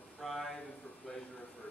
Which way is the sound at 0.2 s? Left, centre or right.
Centre.